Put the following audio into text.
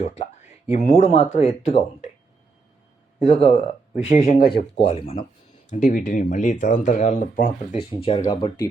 చోట్ల. ఈ మూడు మాత్రం ఎత్తుగా ఉంటాయి. ఇదొక విశేషంగా చెప్పుకోవాలి మనం. అంటే వీటిని మళ్ళీ తరంతరాలను పునఃప్రతిష్ఠించారు కాబట్టి.